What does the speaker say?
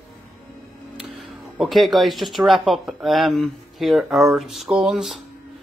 Okay guys, just to wrap up, here are scones.